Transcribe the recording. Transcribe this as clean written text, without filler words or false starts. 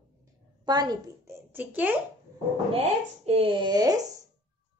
पानी पीते हैं, ठीक है। Next is.